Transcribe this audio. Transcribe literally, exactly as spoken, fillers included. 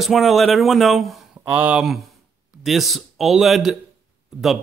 Just want to let everyone know, um, this OLED, the